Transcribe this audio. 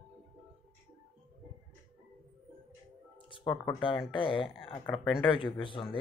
Export కొట్టారంటే అక్కడ pen drive చూపిస్తుంది.